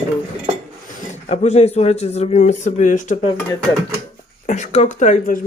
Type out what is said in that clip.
A później, słuchajcie, zrobimy sobie jeszcze pewnie ten koktajl, weźmiemy.